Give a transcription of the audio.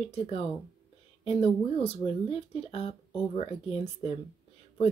To go, and the wheels were lifted up over against them. For